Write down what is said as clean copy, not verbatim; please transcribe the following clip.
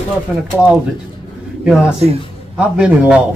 Stuff in the closet. You know, I've been in law.